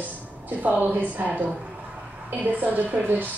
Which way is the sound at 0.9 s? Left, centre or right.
Right.